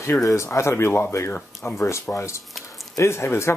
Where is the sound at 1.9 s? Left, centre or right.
Left.